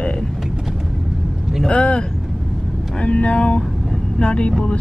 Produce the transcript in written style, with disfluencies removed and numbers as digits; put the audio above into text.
We know. I'm now not able to